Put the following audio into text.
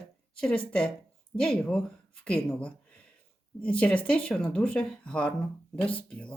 Через те я його вкинула. Через те, що воно дуже гарно доспіло.